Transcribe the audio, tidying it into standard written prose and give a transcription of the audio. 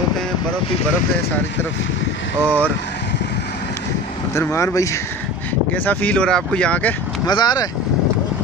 हैं, बर्फ़ ही बर्फ़ है सारी तरफ। और धनवान भाई, कैसा फील हो रहा है आपको यहाँ के? मज़ा आ रहा है?